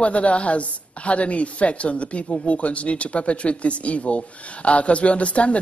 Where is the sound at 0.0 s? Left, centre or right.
Left.